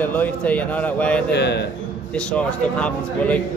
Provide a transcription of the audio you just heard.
Life to you, you know, that way, and then this sort of stuff happens. But like,